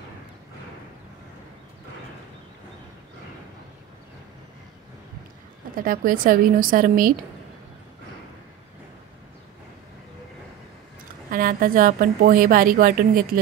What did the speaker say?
आता टाकूया चवीनुसार मीठ. आणि आता जो आपण पोहे बारीक वाटून घेतले.